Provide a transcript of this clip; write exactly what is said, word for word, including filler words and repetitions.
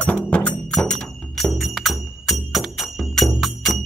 (no speech)